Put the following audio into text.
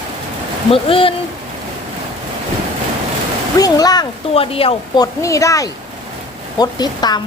มื้ออื่น วิ่งล่างตัวเดียวปลดหนี้ได้ กดติดตาม